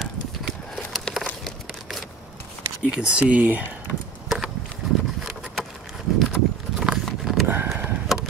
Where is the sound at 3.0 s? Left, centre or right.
Centre.